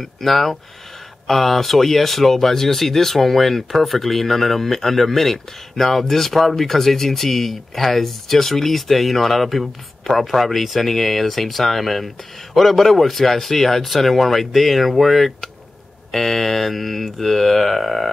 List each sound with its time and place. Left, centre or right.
0.0 s speech: centre